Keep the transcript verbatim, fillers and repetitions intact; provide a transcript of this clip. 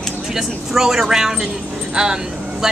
She doesn't throw it around and um, let